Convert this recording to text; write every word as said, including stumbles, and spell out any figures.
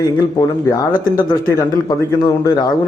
എങ്കിൽ പോലും വ്യാഴത്തിന്റെ ദൃഷ്ടി രണ്ടിൽ പതിക്കുന്നതുകൊണ്ട് രാഹുവിന്.